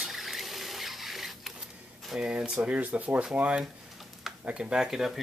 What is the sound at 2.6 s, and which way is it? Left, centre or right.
Speech, right.